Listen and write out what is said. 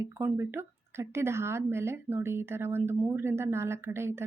ಇಟ್ಕೊಂಡ್ಬಿಟ್ಟು ಕಟ್ಟಿದ ಆದಮೇಲೆ ನೋಡಿ, ಈ ಥರ ಒಂದು 3ರಿಂದ 4 ಕಡೆ ಈ ಥರ.